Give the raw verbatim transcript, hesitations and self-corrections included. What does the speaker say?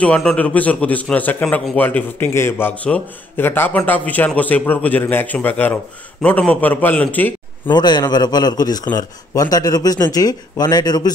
One twenty rupees వరకు తీసుకున్నారు second రకం quality fifteen KG box. ఇక top and top విషయానికి వస్తే ఇప్పటివరకు జరిగిన యాక్షన్ ప్రకారం నూట ముప్పై రూపాయల నుంచి నూట ఎనభై రూపాయల వరకు తీసుకున్నారు. One thirty rupees నుంచి one eighty rupees.